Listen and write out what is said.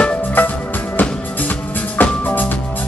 (no speech)